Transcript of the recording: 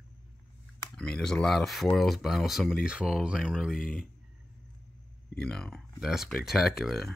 I mean, there's a lot of foils, but I know some of these foils ain't really, you know, that spectacular.